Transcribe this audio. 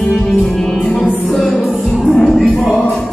Imam sve u grudima.